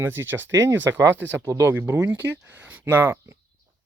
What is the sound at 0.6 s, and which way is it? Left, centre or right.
Speech, right.